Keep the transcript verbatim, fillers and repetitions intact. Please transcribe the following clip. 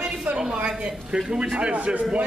Ready for the market. Can, can we do this just one?